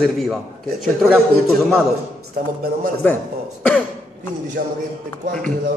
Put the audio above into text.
Serviva, che il centrocampo tutto sommato stiamo bene o male, stiamo a posto. Quindi diciamo che per quanto.